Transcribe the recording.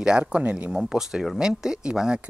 Con el limón posteriormente y van a